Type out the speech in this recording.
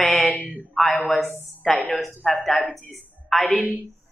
When I was diagnosed to have diabetes, I didn't